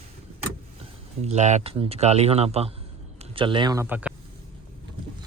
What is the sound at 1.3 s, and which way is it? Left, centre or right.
Speech, right.